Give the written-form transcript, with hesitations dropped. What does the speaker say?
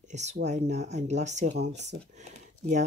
Es war de l'assurance. Ja.